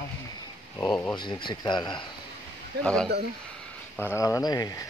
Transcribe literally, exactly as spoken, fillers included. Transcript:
Oo, siniksik talaga. Parang, Kaya maganda, ano? Parang ano na eh.